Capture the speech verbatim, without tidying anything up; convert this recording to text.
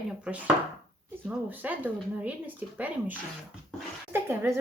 Просію. І знову все до однорідності перемішаю. Ось таке в